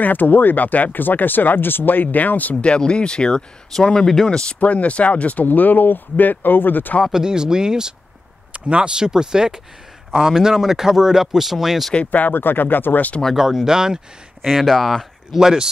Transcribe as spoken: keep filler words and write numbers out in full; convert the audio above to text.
Have to worry about that because, like I said, I've just laid down some dead leaves here. So what I'm gonna be doing is spreading this out just a little bit over the top of these leaves, not super thick. Um, and then I'm gonna cover it up with some landscape fabric like I've got the rest of my garden done, and uh, let it